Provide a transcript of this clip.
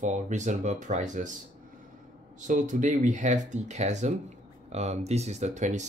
For reasonable prices. So today we have the Chasm. This is the 26.